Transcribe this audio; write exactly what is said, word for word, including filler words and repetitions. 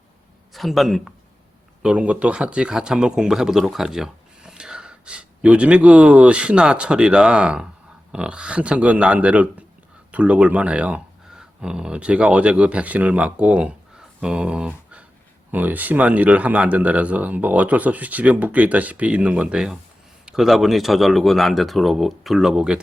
산반 이런 것도 같이 같이 한번 공부해 보도록 하죠. 요즘에 그 신화철이라 어, 한창 그 난대를 둘러볼 만해요. 어, 제가 어제 그 백신을 맞고 어, 어, 심한 일을 하면 안 된다 그래서 뭐 어쩔 수 없이 집에 묶여 있다시피 있는 건데요. 그러다 보니 저절로 그 난대 둘러보, 둘러보게.